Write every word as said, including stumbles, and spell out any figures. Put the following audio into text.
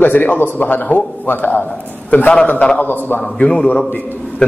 Dari Allah Subhanahu wa taala. Tentara-tentara Allah Subhanahu, junudu rabbi.